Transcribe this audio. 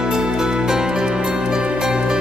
(no speech)